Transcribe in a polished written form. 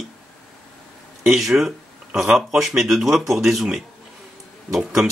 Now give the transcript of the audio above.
Et je rapproche mes deux doigts pour dézoomer. Donc comme